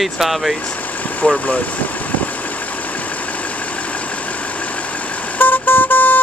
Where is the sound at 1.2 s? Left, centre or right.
Left.